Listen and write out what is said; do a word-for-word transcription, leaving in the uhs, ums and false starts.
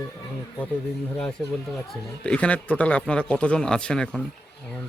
এখন কতদিন ধরে আছে বলতে পারছি না। তো এখানে টোটাল আপনারা কতজন আছেন এখন? এখন।